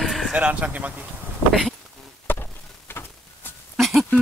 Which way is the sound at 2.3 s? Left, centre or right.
Left.